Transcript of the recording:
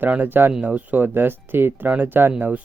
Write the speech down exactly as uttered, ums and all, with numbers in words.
ત્રણ હજાર નવસો દસથી ત્રણ હજાર નવસો.